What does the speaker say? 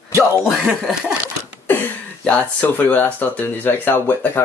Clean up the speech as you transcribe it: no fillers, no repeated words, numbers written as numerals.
Yo! Yeah, it's so funny when I start doing these, right? Because I whip the camera.